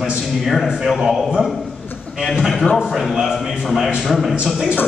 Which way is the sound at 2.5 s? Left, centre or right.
Left.